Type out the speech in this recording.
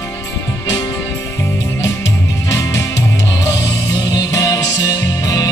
(no speech)